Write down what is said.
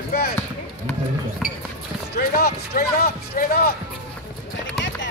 Straight up, straight up, straight up. Gotta get that.